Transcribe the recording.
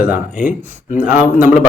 നമ്മൾ.